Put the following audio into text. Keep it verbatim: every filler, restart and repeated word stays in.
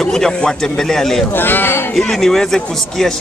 Kuja kuwatembelea leo ili niweze kusikia.